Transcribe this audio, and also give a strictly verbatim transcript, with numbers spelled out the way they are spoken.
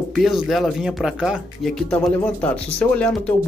O peso dela vinha para cá e aqui estava levantado. Se você olhar no teu